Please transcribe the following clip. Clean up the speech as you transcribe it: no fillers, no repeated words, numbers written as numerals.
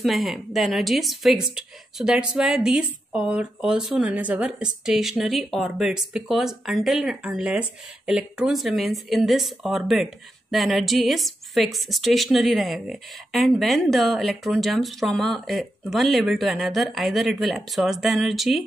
में है, the energy is fixed. So that's why these are also known as our stationary orbits, because until and unless electrons remains in this orbit, the energy is fixed, stationary रहेगा. And when the electron jumps from one level to another, either it will absorb the energy.